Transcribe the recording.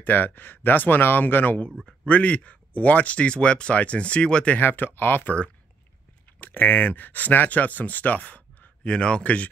That's when I'm gonna really watch these websites and see what they have to offer and snatch up some stuff, you know, because